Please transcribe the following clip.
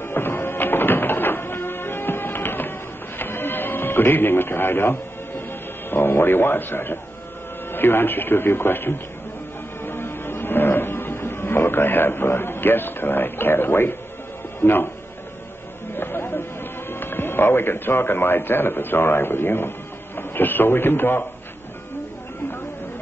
Good evening, Mr. Hydell. Well, what do you want, Sergeant? A few answers to a few questions. Well, look, I have guests tonight. Can't it wait? No. Well, we can talk in my tent if it's all right with you. Just so we can talk.